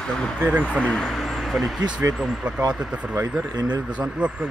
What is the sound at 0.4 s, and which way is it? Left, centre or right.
Speech, centre.